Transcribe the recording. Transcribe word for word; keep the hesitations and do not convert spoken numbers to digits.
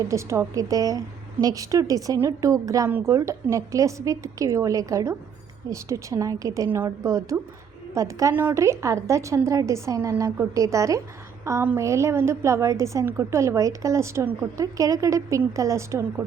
ಇದು ಸ್ಟಾಕ್ ಇದೆ. Next design two gram gold necklace with ಕಿವಿ ಓಲೆಗಳು. ಎಷ್ಟು ಚೆನ್ನಾಗಿದೆ ನೋಡ್ಬೋದು. ಪದಕ ನೋಡ್ರಿ, ಅರ್ಧ ಚಂದ್ರ ಡಿಸೈನನ್ನು ಕೊಟ್ಟಿದ್ದಾರೆ. ಆ ಮೇಲೆ ಒಂದು ಫ್ಲವರ್ ಡಿಸೈನ್ ಕೊಟ್ಟು ಅಲ್ಲಿ white colour stone ಕೊಟ್ಟರೆ, ಕೆಳಗಡೆ pink colour stone ಕೊಟ್ಟು.